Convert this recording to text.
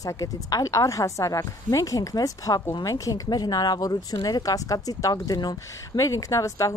Տեսակետից, այլ առհասարակ մենք ենք մեզ փակում, մենք ենք մեր հնարավորությունները կասկածի տակ դնում, մեր ինքնավստահությունը։